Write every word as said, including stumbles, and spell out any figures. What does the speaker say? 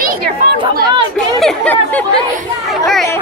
Your phone flipped. All right.